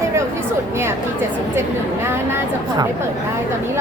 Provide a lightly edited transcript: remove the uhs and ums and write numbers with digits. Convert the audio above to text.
เร็วที่สุดเนี่ยปี 7071 น่าจะพอได้เปิดได้ ตอนนี้เรา